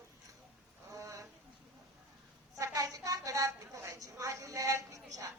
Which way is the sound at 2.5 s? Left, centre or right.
Right.